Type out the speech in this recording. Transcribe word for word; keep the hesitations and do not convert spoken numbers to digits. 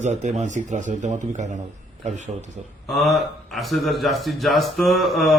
जाते मानसिक त्रास आहे, तेव्हा तुम्ही काय करणार आयुष्यावरती सर? अ, असं जर जास्तीत जास्त अ,